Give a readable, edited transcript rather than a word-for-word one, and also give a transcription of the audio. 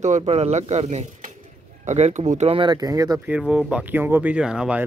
तौर पर अलग कर दें। अगर कबूतरों में रखेंगे तो फिर वो बाकियों को भी जो है ना वायरस।